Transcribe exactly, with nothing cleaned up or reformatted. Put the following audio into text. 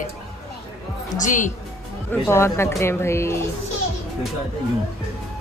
जी। बहुत नखरे हैं भाई। यूं।